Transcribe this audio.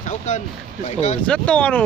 6 cân, 7 cân. Rất to rồi.